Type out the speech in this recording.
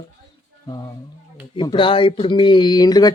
ఇప్పుడు మీ ఇండ్లు.